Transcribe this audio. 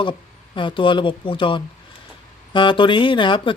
กับตัวระบบวงจร ตัวนี้นะครับก็